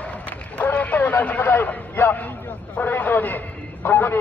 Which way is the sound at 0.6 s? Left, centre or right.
Left.